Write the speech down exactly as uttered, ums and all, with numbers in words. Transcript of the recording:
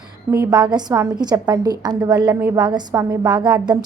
మీ భాగస్వామికి చెప్పండి. అందువల్ల మీ భాగస్వామి బాగా అర్థం.